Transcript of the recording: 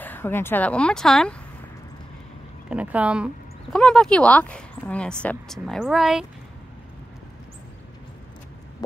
We're gonna try that one more time. Gonna come on, Bucky, walk. I'm gonna step to my right.